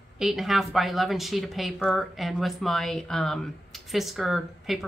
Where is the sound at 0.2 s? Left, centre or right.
Centre.